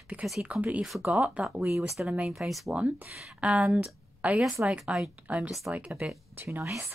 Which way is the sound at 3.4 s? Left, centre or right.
Centre.